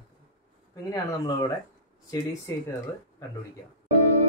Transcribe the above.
അപ്പോൾ ഇങ്ങനെയാണ് നമ്മളിവിടെ steady state error കണ്ടുപിടിക്കുക.